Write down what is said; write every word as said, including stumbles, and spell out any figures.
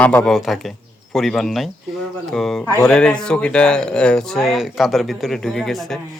মা বাবাও থাকে, পরিবার নাই। তো ঘরের এই চৌকিটা হচ্ছে কাদার ভিতরে ঢুকে গেছে।